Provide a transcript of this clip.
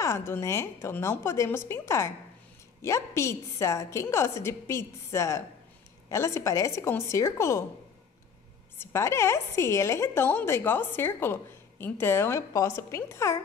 Né? Então, não podemos pintar. E a pizza? Quem gosta de pizza? Ela se parece com um círculo? Se parece, ela é redonda, igual ao círculo. Então, eu posso pintar.